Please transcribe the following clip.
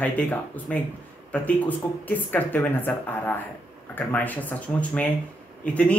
देगा, उसमें प्रतीक उसको किस करते हुए नजर आ रहा है। अगर मायशा सचमुच में इतनी